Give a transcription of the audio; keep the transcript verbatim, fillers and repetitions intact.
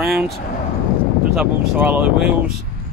Round, does have also alloy wheels.